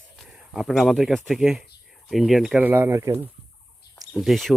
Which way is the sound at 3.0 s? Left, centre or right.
Right.